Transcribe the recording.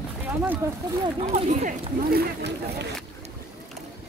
Ama başka bir yerde.